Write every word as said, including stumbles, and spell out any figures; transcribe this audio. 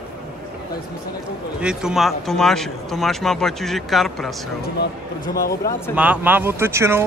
Tady jsme se nekoukali. Jej, Tomá, Tomáš, Tomáš má baťužek Carpras, jo? Proč ho má, proč ho má obráceně? Má, má otočenou.